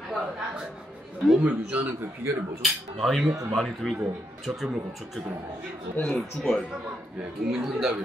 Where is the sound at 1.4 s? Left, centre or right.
Centre.